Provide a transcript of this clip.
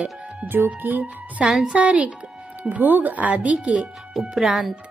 जो कि सांसारिक भोग आदि के उपरांत।